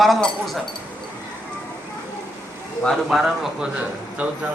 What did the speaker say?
બારાનો વખો છે. 12 12 વખો છે, 14 જણા.